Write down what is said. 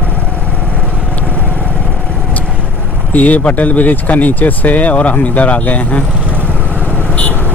ये पटेल ब्रिज का नीचे से और हम इधर आ गए हैं।